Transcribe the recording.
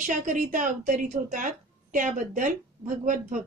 कशाकरिता अवतरित होतात त्याबद्दल भगवत.